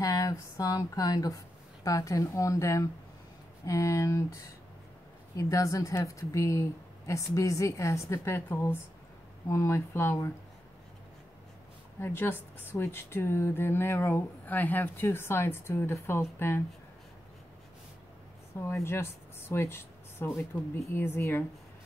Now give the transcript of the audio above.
Have some kind of pattern on them, and it doesn't have to be as busy as the petals on my flower. I just switched to the narrow. I have two sides to the felt pen, so I just switched so it would be easier.